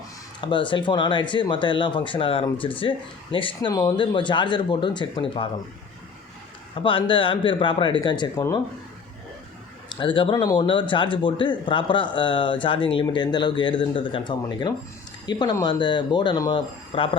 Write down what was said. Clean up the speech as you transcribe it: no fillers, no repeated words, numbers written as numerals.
அப்போ cellphone on ஆயிடுச்சு, மற்ற எல்லாம் ஃபங்க்ஷன் ஆக ஆரம்பிச்சிருச்சு. நெக்ஸ்ட் நம்ம வந்து நம்ம சார்ஜர் போட்டும் செக் பண்ணி பார்க்கணும். அப்போ அந்த ஆம்பியர் ப்ராப்பராக எடுக்கான்னு செக் பண்ணணும். அதுக்கப்புறம் நம்ம 1 ஹவர் சார்ஜ் போட்டு ப்ராப்பராக சார்ஜிங் லிமிட் எந்த அளவுக்கு ஏறுதுன்றதை கன்ஃபார்ம் பண்ணிக்கணும். இப்போ நம்ம அந்த போர்டை நம்ம ப்ராப்பராக.